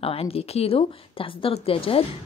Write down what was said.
راهو عندي كيلو تاع صدر الدجاج.